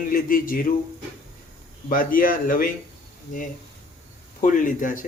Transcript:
લીધી, જીરું, બાદિયા, લવિંગ ને ફૂલ લીધા છે.